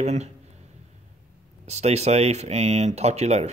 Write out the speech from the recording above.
Stay safe and talk to you later.